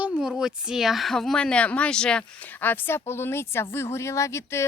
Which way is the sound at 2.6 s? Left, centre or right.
Left.